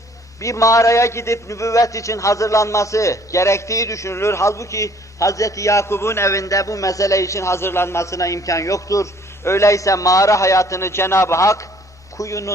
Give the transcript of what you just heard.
Bir mağaraya gidip nübüvvet için hazırlanması gerektiği düşünülür. Halbuki Hz. Yakup'un evinde bu mesele için hazırlanmasına imkan yoktur. Öyleyse mağara hayatını Cenab-ı Hak kuyunun